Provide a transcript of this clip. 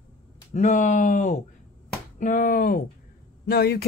No! No! No, you can't.